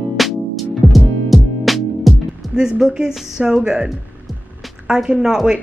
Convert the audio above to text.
This book is so good. I cannot wait.